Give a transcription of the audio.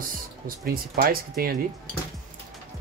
Os principais que tem ali.